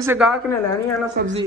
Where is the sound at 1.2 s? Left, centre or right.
Right.